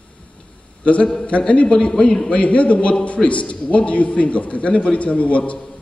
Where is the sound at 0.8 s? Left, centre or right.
Left.